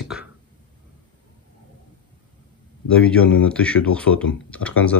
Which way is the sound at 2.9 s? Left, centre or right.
Centre.